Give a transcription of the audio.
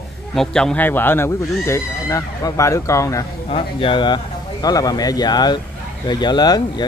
Một chồng hai vợ nè quý cô chú anh chị. Đó, có ba đứa con nè. Đó, giờ đó là bà mẹ vợ, rồi vợ lớn, vợ.